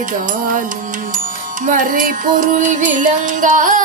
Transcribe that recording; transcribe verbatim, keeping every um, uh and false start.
செய்தாலும் மறைபொருள் விளங்கா.